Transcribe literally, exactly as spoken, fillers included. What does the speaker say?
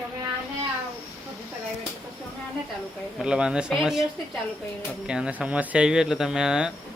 અમે આને આ પોઝિશન આવી એટલે પછી અમે આને ચાલુ કર્યું. મતલબ આને સમસ્યા બે દિવસથી જ ચાલુ કર્યું. ઓકે, આને સમસ્યા આવી એટલે તમે આ.